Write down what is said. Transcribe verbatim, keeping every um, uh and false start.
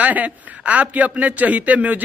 हैं आपके अपने चहीते म्यूजिक।